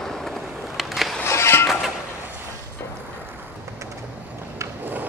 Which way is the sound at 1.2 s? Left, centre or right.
Left.